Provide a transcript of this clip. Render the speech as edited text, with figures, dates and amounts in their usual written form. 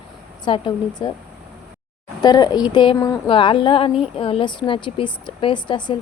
साठवणीचं. तर इथे मग आलं आणि लसणाची पेस्ट असेल.